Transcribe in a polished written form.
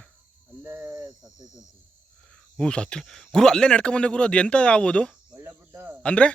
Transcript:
ಅಲ್ಲೇ ಸತ್ತೈತಂತೆ. ಹ್ಞೂ, ಸತ್ತು ಗುರು. ಅಲ್ಲೇ ನಡ್ಕೊಂಬಂದೆ ಗುರು. ಅದು ಎಂತ ಆಗೋದು? ಒಳ್ಳೆ ಬುಡ್ಡ. ಅಂದರೆ?